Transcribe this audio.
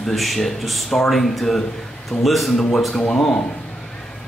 This shit, just starting to listen to what's going on.